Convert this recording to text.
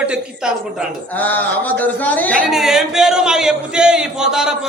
ఎక్కిస్తా అనుకుంటాడు. అవ్వ దొరసాని. కానీ నీ ఏం పేరు మాకు చెప్తే ఈ పోతారా.